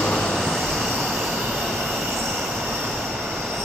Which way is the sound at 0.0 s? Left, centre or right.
Centre.